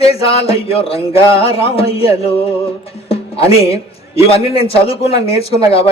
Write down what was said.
చాలయ్యో రంగా రామయ్యలో అని ఇవన్నీ నేను చదువుకున్నా, నేర్చుకున్నా కాబట్టి.